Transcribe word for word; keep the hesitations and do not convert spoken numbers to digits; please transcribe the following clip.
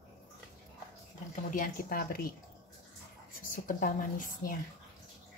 Dan kemudian kita beri susu kental manisnya.